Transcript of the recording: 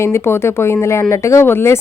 పోతే పోయిందిలే అన్నట్టుగా వదిలేసి.